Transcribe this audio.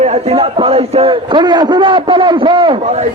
হাসিনা পালাইছে। খুনি হাসিনা পালাইছে।